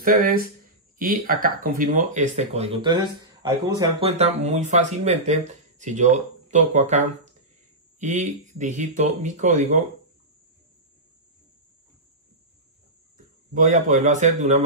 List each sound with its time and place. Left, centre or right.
0.0 s speech: right
13.5 s speech: right